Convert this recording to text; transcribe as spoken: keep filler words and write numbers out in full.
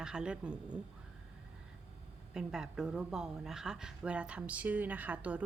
นะคะ เลือดหมู เป็นแบบ rollerball นะคะ เวลาทำชื่อนะคะตัว